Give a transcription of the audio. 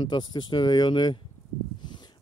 Fantastyczne rejony.